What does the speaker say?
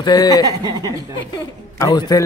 A usted.